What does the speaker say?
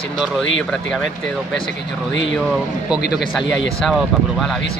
Haciendo rodillo prácticamente, dos veces que he hecho rodillo, un poquito que salía ahí el sábado para probar la bici.